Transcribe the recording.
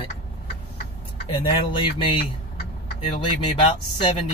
And that'll leave me, it'll leave me about 70